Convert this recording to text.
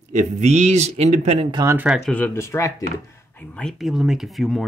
If these independent contractors are distracted, I might be able to make a few more